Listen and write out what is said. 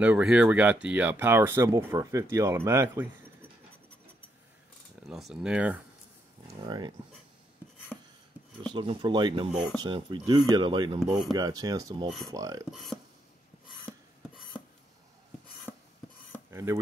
And over here we got the power symbol for 50 automatically. And nothing there. All right. Just looking for lightning bolts, and if we do get a lightning bolt, we got a chance to multiply it. And there we